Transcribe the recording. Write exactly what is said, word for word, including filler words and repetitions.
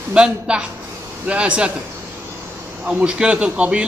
من تحت رئاستك أو مشكلة القبيلة.